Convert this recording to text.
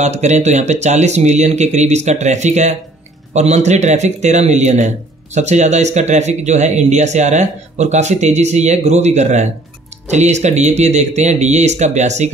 बात करें तो यहाँ पे 40 मिलियन के करीब इसका ट्रैफिक है और monthly traffic 13 million है। सबसे ज़्यादा इसका ट्रैफिक जो है इंडिया से आ रहा है और काफ़ी तेज़ी से यह ग्रो भी कर रहा है। चलिए इसका DAPA देखते हैं। DA इसका 82।